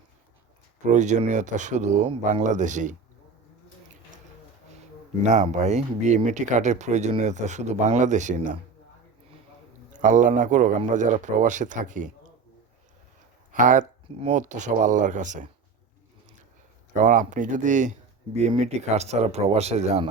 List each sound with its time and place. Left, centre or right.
0.8 s speech: right
5.2 s speech: right
10.0 s speech: right
13.5 s speech: right
16.9 s speech: right